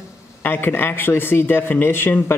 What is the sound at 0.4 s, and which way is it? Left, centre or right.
Speech, left.